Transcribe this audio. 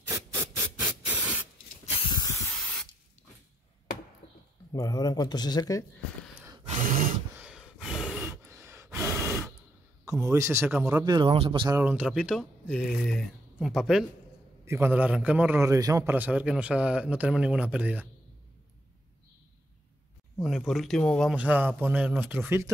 Bueno, ahora en cuanto se seque, como veis se seca muy rápido, le vamos a pasar ahora un trapito, un papel, y cuando lo arranquemos lo revisamos para saber que no tenemos ninguna pérdida. Bueno, y por último vamos a poner nuestro filtro.